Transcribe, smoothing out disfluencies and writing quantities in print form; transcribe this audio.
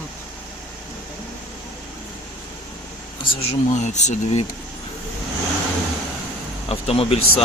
Зажимаються дві. Автомобіль.